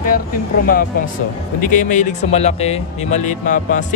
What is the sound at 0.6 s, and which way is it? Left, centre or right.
Speech, left.